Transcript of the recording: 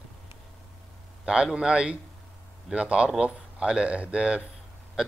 تعالوا معي لنتعرف على أهداف.